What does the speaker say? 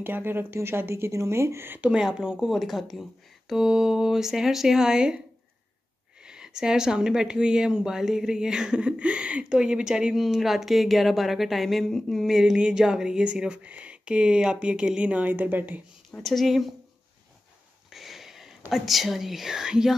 क्या क्या रखती हूँ शादी के दिनों में, तो मैं आप लोगों को वो दिखाती हूँ। तो सहर से हाय, सहर सामने बैठी हुई है, मोबाइल देख रही है। तो ये बेचारी रात के 11-12 का टाइम है, मेरे लिए जाग रही है सिर्फ कि आप ही अकेली ना इधर बैठे। अच्छा जी, यहाँ।